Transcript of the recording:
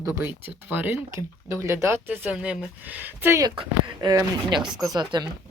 Подобаються тваринки, доглядати за ними. Це як сказати,